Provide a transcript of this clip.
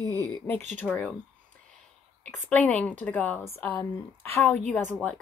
To make a tutorial explaining to the girls how you as a white